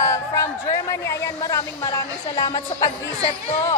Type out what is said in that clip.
From Germany, ayan, maraming maraming salamat sa pag-visit po.